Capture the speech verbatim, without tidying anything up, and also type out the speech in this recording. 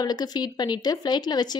அவளுக்கு ஃபீட் பண்ணிட்டு ஃப்ளைட்ல வச்சு.